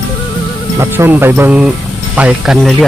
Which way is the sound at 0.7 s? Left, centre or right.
Centre.